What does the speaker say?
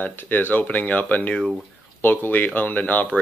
Is opening up a new locally owned and operated.